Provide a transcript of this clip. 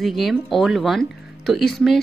Game all one. तो इसमें